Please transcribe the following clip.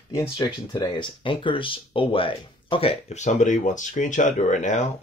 The interjection today is anchors aweigh. Okay, if somebody wants a screenshot, do it right now.